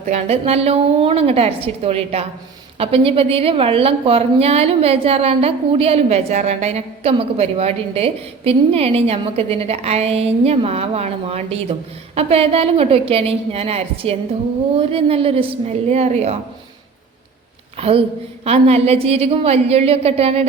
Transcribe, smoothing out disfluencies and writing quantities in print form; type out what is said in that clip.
കണ്ട് നല്ലോണം ഇങ്ങോട്ട് അരച്ചെടുത്തോളിട്ടാ. അപ്പം ഇനിയിപ്പോൾ ഇതിൽ വെള്ളം കുറഞ്ഞാലും ബേജാറാണ്ട, കൂടിയാലും ബേജാറാണ്ട, അതിനൊക്കെ നമുക്ക് പരിപാടിയുണ്ട്. പിന്നെയാണ് നമുക്ക് ഇതിനൊരു അയഞ്ഞ മാവാണ് മാണ്ടിയതും. അപ്പോൾ ഏതായാലും ഇങ്ങോട്ട് നോക്കിയാണ് ഞാൻ അരച്ച് എന്തോരം നല്ലൊരു സ്മെല്ല് അറിയോ. അത് ആ നല്ല ജീരകം വല്യുള്ളിയൊക്കെ ഇട്ടാണ്.